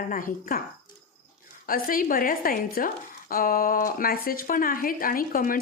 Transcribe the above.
नाही का, असंही बऱ्याच ताईंचं मॅसेज पण आहेत आणि कमेंट्स.